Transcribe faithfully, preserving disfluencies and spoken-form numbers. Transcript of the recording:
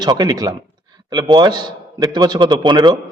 ছকে লিখলাম। তাহলে বয়স দেখতে পাচ্ছ কত? পনেরো।